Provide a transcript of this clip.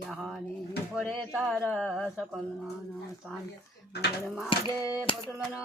হানি পড়ে তারা সকল স্থান। মনের মাঝে ফুটল।